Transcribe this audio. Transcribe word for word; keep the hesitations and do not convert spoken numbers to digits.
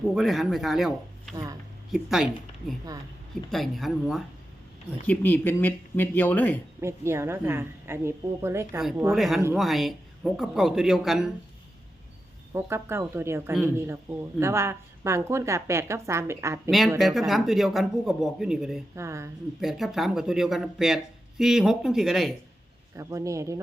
ปู่ก็เลยหันไปทาแล้ว ค่ะ คลิปใต้นี่นี่ ค่ะ คลิปใต้นี่หันหัวเออคลิปนี้เป็นเม็ดเม็ดเดียวเลย เม็ดเดียวเนาะค่ะ อันนี้ปูเพิ่นเลยกลับหัว เออปู่เลยหันหัวให้หกกับเก้าตัวเดียวกัน หกกับเก้าตัวเดียวกัน อืม นี่ล่ะปู อืม แต่ว่าบางคนกับแปดกับสามเป็นอาจเป็น แม่น ตัวเดียว แปดกับสามตัวเดียวกันปู่ก็บอกอยู่นี่ก็เลย ค่ะ แปดกับสามก็ตัวเดียวกันแปดสี่หกจังสี่ก็ได้ กับบ่แน่เด้เนาะ